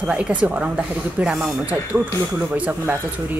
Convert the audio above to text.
अथवा एक्कासी हराउँदाखेरिको पीडामा हुनुहुन्छ, यत्रो ठुलो ठुलो भइसक्नु भएको छ छोरी।